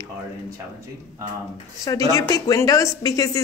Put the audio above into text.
Hard and challenging. So did you pick Windows because